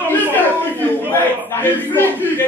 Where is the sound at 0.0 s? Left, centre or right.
Left.